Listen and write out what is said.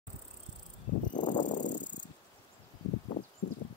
(no speech)